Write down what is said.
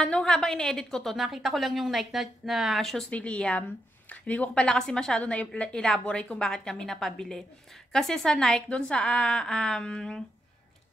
Nung habang ini-edit ko to, nakita ko lang yung Nike na shoes ni Liam. Hindi ko pala kasi masyado na elaborate kung bakit kami napabili. Kasi sa Nike, doon sa